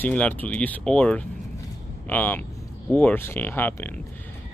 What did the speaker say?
Similar to this or worse can happen.